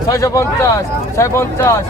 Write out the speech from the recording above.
650, 650।